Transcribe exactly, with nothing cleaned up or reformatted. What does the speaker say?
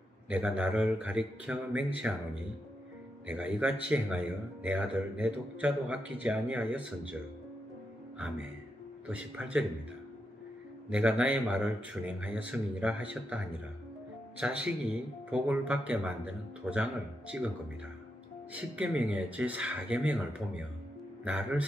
내가 나를 가리켜 맹세하노니 내가 이같이 행하여 내 아들 내 독자도 아끼지 아니하였은즉. 아멘. 또 십팔 절입니다. 내가 나의 말을 준행하였음이니라 하셨다 하니라. 자식이 복을 받게 만드는 도장을 찍은 겁니다. 십 계명의 제사 계명을 보면 나를